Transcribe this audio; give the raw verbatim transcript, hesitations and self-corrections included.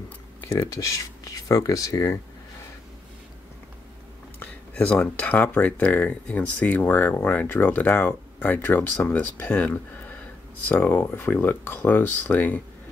Get it to focus here. Is on top right there. You can see where when I drilled it out, I drilled some of this pin. So if we look closely,